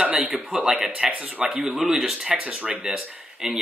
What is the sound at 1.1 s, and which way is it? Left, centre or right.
Speech, right.